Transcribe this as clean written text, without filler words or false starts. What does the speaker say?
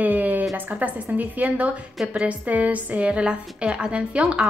Las cartas te están diciendo que prestes atención a